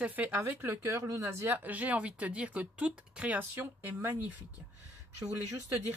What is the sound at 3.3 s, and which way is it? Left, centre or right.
Speech, right.